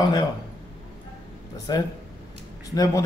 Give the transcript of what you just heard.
Né, ó. Tá certo? Isso não é bom.